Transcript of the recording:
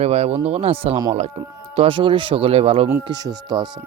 ভাই বন্ধুগণ, আসসালামু আলাইকুম। তো আশা করি সকলে ভালো এবং কি সুস্থ আছেন।